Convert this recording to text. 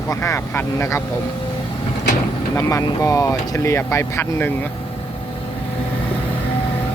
ก็5,000นะครับผม น้ำมันก็เฉลี่ยไป1,100